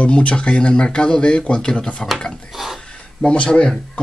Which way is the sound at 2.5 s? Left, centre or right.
Centre.